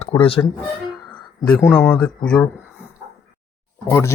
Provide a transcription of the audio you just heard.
করেছেন। দেখুন আমাদের পুজোর।